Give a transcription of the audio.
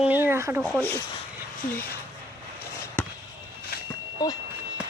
นี้นะคะทุกคน โอ๊ย